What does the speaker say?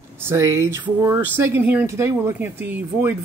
Sage Forsaken here, and today we're looking at the Void